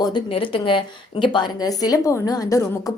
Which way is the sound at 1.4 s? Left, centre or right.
Left.